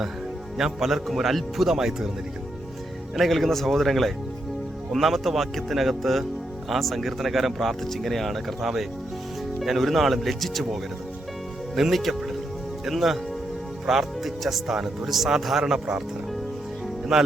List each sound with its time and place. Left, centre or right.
0.5 s speech: centre
3.2 s speech: centre
15.6 s speech: centre
17.1 s speech: centre